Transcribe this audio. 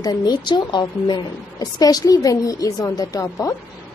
The nature of man, especially when he is on the top of